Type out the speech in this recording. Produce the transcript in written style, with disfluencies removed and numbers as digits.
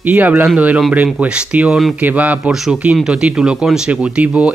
Y hablando del hombre en cuestión, que va por su quinto título consecutivo,